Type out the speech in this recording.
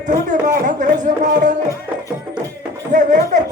தூண்டி மாடன் துளசி மாடன். வேங்க.